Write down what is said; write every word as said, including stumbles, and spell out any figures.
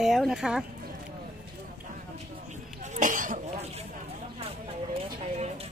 แล้วนะคะ